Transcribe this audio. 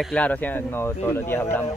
Claro, sí, no todos los días hablamos.